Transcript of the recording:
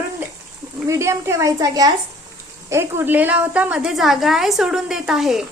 Medium ठेवायचा gas. एक उरलेला होता, मध्ये जागा आहे, सोडून देत आहे.